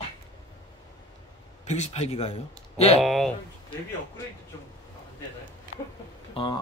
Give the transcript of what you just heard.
128기가예요? 예. 랩이 업그레이드 좀 안 되나요?